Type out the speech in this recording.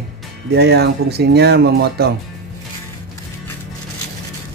Dia yang fungsinya memotong.